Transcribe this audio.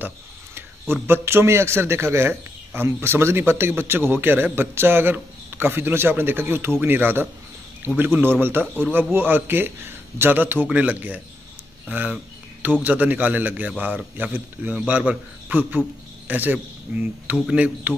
और बच्चों में अक्सर देखा गया है, हम समझ नहीं पाते कि बच्चे को हो क्या रहा है। बच्चा अगर काफ़ी दिनों से आपने देखा कि वो थूक नहीं रहा था, वो बिल्कुल नॉर्मल था, और अब वो आके ज़्यादा थूकने लग गया है, थूक ज़्यादा निकालने लग गया है बाहर, या फिर बार बार फूक फूक ऐसे थूकने।